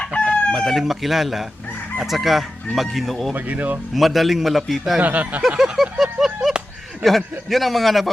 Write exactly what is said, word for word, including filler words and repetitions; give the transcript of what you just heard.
Madaling makilala at saka maginoo. Maginoo. Madaling malapitan. Yan, yan ang mga.